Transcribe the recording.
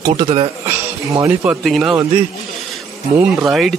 கூட்டத்தில் மணி பார்த்தீங்கன்னா வந்து 3 ஆயிடுச்சு.